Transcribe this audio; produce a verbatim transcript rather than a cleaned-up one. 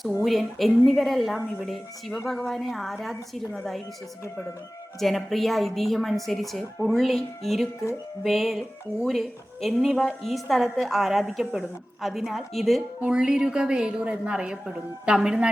സൂര്യൻ എന്നിവരെല്ലാം ഇവിടെ ശിവഭഗവാനെ ആരാധിച്ചിരുന്നതായി വിശ്വസിക്കപ്പെടുന്നു. ജനപ്രിയ ഐതിഹ്യമനുസരിച്ച് പുള്ളി, ഇരുക്ക്, വേൽ, ഊര് എന്നിവ ഈ സ്ഥലത്ത് ആരാധിക്കപ്പെടുന്നു. അതിനാൽ ഇത് പുള്ളിരുകവേലൂർ എന്നറിയപ്പെടുന്നു. തമിഴ്നാട്ടിലെ.